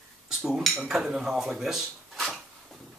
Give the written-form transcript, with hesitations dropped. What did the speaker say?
Spoon and cut it in half like this.